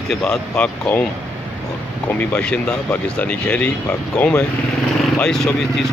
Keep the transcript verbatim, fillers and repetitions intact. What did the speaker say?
के बाद पाक कौम और कौमी बाशिंदा, पाकिस्तानी शहरी पाक कौम है। बाईस चौबीस तीस।